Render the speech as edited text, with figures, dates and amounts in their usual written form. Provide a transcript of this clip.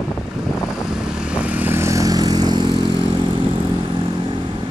(no speech)